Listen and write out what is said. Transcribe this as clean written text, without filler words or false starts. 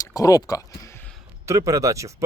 Коробка. Три передачі.